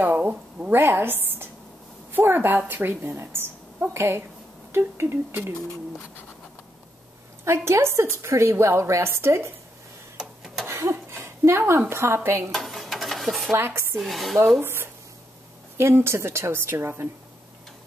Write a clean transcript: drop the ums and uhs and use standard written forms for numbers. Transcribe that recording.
Rest for about 3 minutes. Okay. Do, do, do, do, do. I guess it's pretty well rested. Now I'm popping the flaxseed loaf into the toaster oven.